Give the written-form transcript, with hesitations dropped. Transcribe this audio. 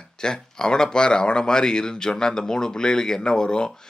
ச்சே அவனை பாரு அவனை மாதிரி இருன்னு சொன்னா அந்த 3 பிள்ளைகளுக்கு என்ன வரும்?